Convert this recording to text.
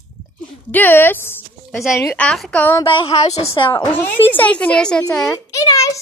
Dus, we zijn nu aangekomen bij huis en staan onze fiets even neerzetten. In huis.